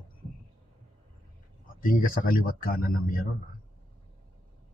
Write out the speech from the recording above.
Tingin ka sa kaliwa't kanan na mirror. Ha?